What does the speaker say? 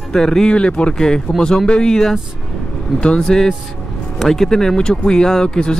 Terrible, porque como son bebidas, entonces hay que tener mucho cuidado que eso